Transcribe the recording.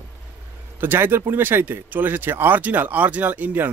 তো জাহিদের পূর্ণিমা শাড়িতে চলে এসেছে অরিজিনাল ইন্ডিয়ান।